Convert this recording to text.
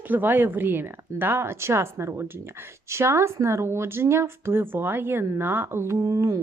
Впливає время, да, час народження. Час народження впливає на Луну.